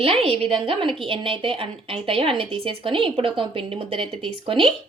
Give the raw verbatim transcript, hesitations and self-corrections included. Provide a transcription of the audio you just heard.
ఇలా ఈ విధంగా మనకి ఎన్ని అయితే అవుతాయో అన్ని తీసేసుకొని ఇప్పుడు ఒక పిండి ముద్దనైతే తీసుకొని.